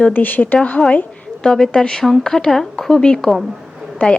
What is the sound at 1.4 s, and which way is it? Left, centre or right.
A woman's voice, centre.